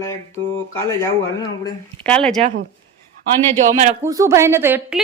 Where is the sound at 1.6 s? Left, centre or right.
Centre.